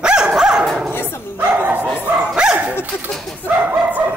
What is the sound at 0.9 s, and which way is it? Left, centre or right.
Dog, left.